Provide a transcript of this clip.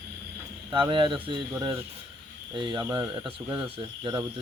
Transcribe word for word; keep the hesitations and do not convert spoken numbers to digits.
তা আমি আর দেখছি ঘরের এই আমার একটা সুকেস আছে, যেটার মধ্যে।